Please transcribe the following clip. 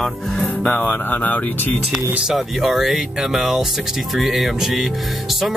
Now on Audi TT, saw the R8 ML63 AMG. Summer.